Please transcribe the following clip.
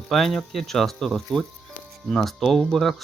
Опеньоки часто ростуть на стовбурах.